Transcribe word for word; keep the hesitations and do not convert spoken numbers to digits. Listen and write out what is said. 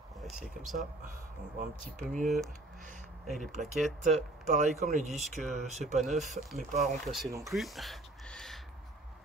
On va essayer comme ça, on voit un petit peu mieux. Et les plaquettes, pareil comme les disques, c'est pas neuf, mais pas à remplacer non plus.